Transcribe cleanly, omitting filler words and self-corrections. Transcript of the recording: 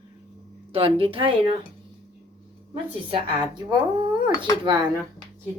ตอนอยู่ไทยเนาะ มันสิสะอาดอยู่บ่คิดว่าเนาะคิด